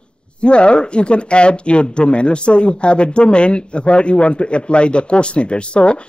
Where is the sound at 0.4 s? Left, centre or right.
Left.